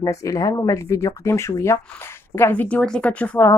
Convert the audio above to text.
البنات الهام. المهم هذا الفيديو قديم شوية، كاع الفيديوهات اللي كتشوفوا راهم.